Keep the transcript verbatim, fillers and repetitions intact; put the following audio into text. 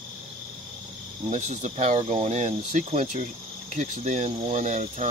And this is the power going in. The sequencer kicks it in one at a time.